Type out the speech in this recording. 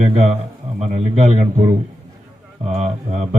విధంగా మన లింగాల ఘనపూరు.